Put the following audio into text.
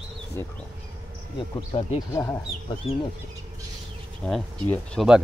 देखो ये कुत्ता देख रहा है पसीने से, हैं ये शोभा।